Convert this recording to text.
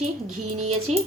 ঘি নিয়েছি।